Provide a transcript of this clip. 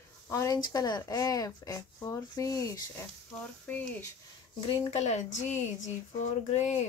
Orange color F, F for fish, F for fish. Green color G, G for grape.